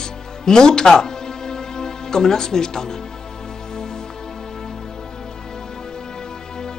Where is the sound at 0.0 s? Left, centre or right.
Left.